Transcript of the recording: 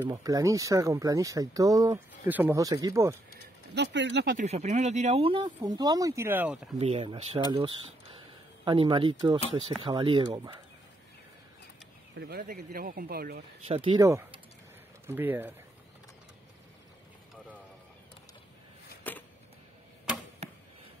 Tenemos planilla, con planilla y todo. ¿Qué somos, dos equipos? Dos patrullas. Primero tira una, puntuamos y tira la otra. Bien, allá los animalitos, ese jabalí de goma. Prepárate que tiras vos con Pablo ahora. ¿Ya tiro? Bien.